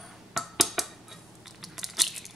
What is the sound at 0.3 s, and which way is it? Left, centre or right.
Dishes, centre.